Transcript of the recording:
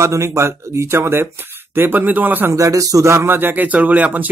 आधुनिक हिच्यामध्ये, ते पण मी तुम्हाला सांगतो. That is सुधारणा ज्या काही चळवळी आपण.